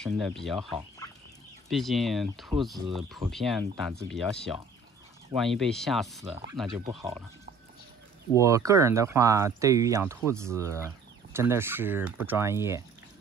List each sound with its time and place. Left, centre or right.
0.0 s speech: centre
1.7 s speech: centre
6.8 s speech: centre
8.4 s speech: centre